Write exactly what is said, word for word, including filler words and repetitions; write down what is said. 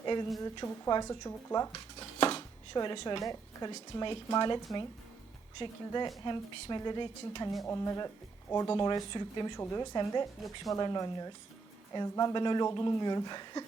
Evinizde çubuk varsa çubukla şöyle şöyle karıştırmayı ihmal etmeyin. Bu şekilde hem pişmeleri için hani onları oradan oraya sürüklemiş oluyoruz hem de yapışmalarını önlüyoruz. En azından ben öyle olduğunu umuyorum.